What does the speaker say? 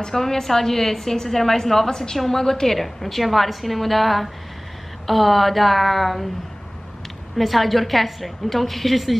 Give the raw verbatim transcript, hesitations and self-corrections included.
Mas como a minha sala de ciências era mais nova, só tinha uma goteira. Não tinha várias, que nem uma da, uh, da minha sala de orquestra. Então o que que eles